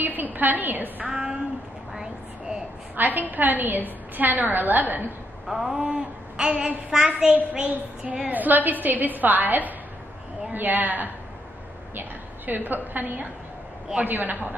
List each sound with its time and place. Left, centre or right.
0.0 s a woman's voice: right
1.0 s female singing: centre
2.0 s a sound: centre
3.2 s a woman's voice: right
5.5 s speech: centre
5.8 s speech: centre
7.3 s child singing: right
8.3 s a woman's voice: right